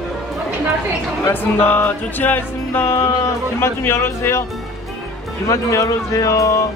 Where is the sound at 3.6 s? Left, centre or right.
Left.